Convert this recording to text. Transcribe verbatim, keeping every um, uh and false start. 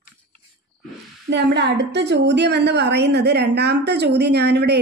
നമ്മുടെ അടുത്ത ചോദ്യം എന്ന് പറയുന്നത്, രണ്ടാമത്തെ ചോദ്യം ഞാനിവിടെ.